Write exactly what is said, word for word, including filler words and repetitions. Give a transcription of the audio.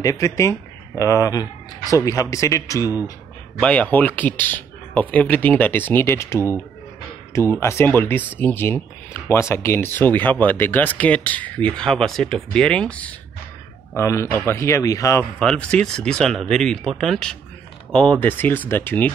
Everything. Um, so we have decided to buy a whole kit of everything that is needed to to assemble this engine once again. So we have uh, the gasket, we have a set of bearings. Um, over here we have valve seats. These one are very important. All the seals that you need.